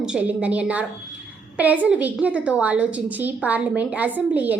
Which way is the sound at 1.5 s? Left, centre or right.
Right.